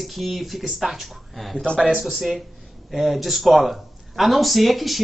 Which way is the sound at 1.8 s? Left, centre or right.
Centre.